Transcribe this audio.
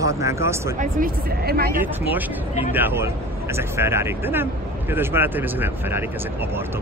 Mondhatnánk azt, hogy itt most mindenhol ezek Ferrarik, de nem, kedves barátaim, ezek nem Ferrarik, ezek Abarthok.